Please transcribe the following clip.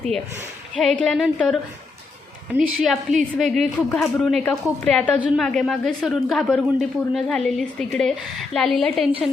हे ऐकल्यानंतर निशिया प्लीज वेगळी खूप घाबरून एका कोपऱ्यात अजून मागे मागे सरून घाबरगुंडी पूर्ण झालेलीच. तिकडे लालीला टेन्शन.